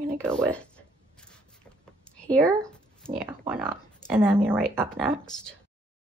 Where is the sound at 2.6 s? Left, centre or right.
Centre.